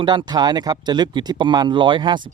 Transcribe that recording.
ด้านท้ายนะครับจะลึกอยู่ที่ประมาณ